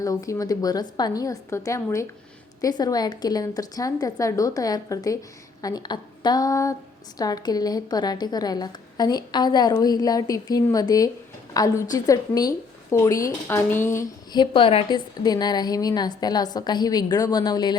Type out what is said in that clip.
लौकीमध्ये बरंच पाणी असतं, त्यामुळे ते सर्व ॲड केल्यानंतर छान त्याचा डो तयार करते. आणि आत्ता स्टार्ट केलेले आहेत पराठे करायला. आणि आज आरोहीला टिफिनमध्ये आलूची चटणी, पोळी आणि हे पराठेच देणार आहे मी नाश्त्याला. असं काही वेगळं बनवलेलं.